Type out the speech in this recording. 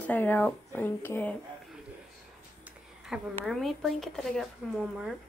Inside out blanket. I have a mermaid blanket that I got from Walmart.